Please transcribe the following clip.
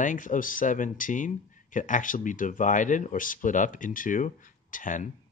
Length of 17 can actually be divided or split up into 10.